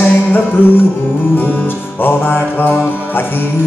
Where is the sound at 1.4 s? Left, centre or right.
Left.